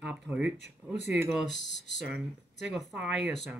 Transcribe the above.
鴨腿，好似個上即係個 thigh 嘅上。